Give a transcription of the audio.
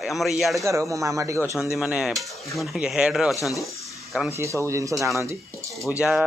ଆମର ଇଆଡ଼କାର ମୋ ମାମା ଟିକେ ଅଛନ୍ତି, ମାନେ ହେଡ଼୍ରେ ଅଛନ୍ତି, କାରଣ ସିଏ ସବୁ ଜିନିଷ ଜାଣନ୍ତି। ଭୁଜା।